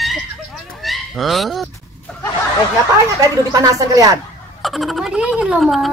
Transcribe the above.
Ngapain kalian tidur di panasan kalian? Di rumah dingin loh, Ma.